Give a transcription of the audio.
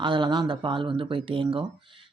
அதில் தான் அந்த பால் வந்து போய் தேங்கும்.